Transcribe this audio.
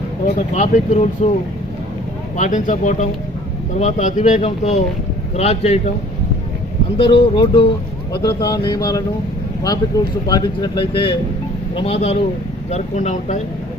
తర్వాత traffic rules పాటించకపోవటం, తర్వాత అతివేగంతో cross చేయటం. అందరూ రోడ్డు భద్రతా నియమాలను, ట్రాఫిక్ రూల్స్ పాటించినట్లయితే ప్రమాదాలు జరగకుండా ఉంటాయి.